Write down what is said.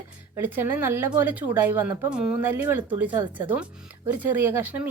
വെളിച്ചെണ്ണ നല്ലപോലെ ചൂടായി വന്നപ്പോൾ 3 അല്ലി വെളുത്തുള്ളി ചതച്ചതും ഒരു ചെറിയ കഷ്ണം.